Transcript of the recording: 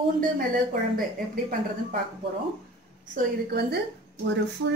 பூண்டு மிளகு குழம்பு எப்படி பண்ணுறதுன்னு பார்க்க போகிறோம். ஸோ இதுக்கு வந்து ஒரு ஃபுல்